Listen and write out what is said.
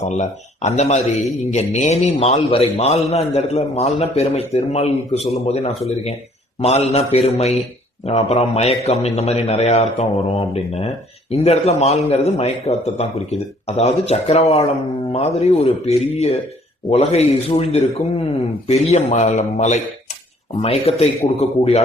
அர்த்தம்ல. அந்த மாதிரி இங்க நேமி மால் வரை, மால்னா இந்த இடத்துல மால்னா பெருமை. திருமாலுக்கு சொல்லும் போதே நான் சொல்லியிருக்கேன், மால்னா பெருமை, அப்புறம் மயக்கம், இந்த மாதிரி நிறைய அர்த்தம் வரும் அப்படின்னு. இந்த இடத்துல மால்ங்கிறது மயக்கத்தை தான் குறிக்குது. அதாவது சக்கரவாளம் மாதிரி ஒரு பெரிய உலகை சூழ்ந்திருக்கும் பெரிய மலை, மயக்கத்தை கொடுக்கக்கூடிய.